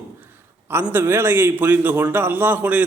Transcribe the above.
அந்த வேலையை புரிந்து கொண்டு அல்லாஹுடைய